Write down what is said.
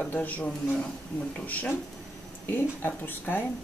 Подожженную мы тушим и опускаем.